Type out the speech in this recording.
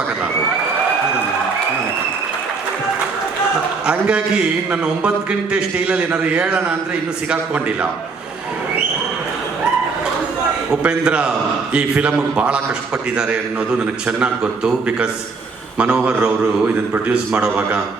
ಆಗಲ್ಲ ಅದು. ಹಂಗಾಗಿ ನಾನು 9 ಗಂಟೆ ಸ್ಟೈಲಲ್ಲಿ ಏನಾದ್ರು ಹೇಳೋಣ ಅಂದರೆ ಇನ್ನೂ ಸಿಗಾಕೊಂಡಿಲ್ಲ. ಉಪೇಂದ್ರ ಈ ಫಿಲಮಿಗೆ ಭಾಳ ಕಷ್ಟಪಟ್ಟಿದ್ದಾರೆ ಅನ್ನೋದು ನನಗೆ ಚೆನ್ನಾಗಿ ಗೊತ್ತು. Because Manohar ಅವರು ಇದನ್ನು ಪ್ರೊಡ್ಯೂಸ್ ಮಾಡುವಾಗ.